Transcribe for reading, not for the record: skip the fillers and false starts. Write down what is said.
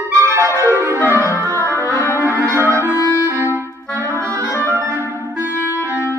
(no speech)